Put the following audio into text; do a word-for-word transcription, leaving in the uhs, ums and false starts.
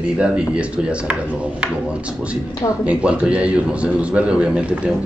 Y esto ya salga lo, lo antes posible. En cuanto ya ellos nos den luz verde, obviamente tengo que